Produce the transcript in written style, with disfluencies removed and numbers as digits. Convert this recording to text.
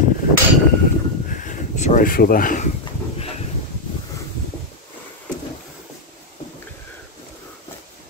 Sorry for the